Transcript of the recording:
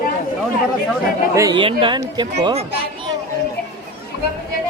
ಏ, ಎಂಡ ಕೆಂಪು.